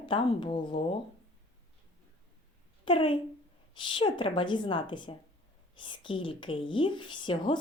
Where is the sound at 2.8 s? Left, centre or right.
Left.